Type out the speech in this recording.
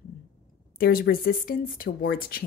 There's resistance towards change.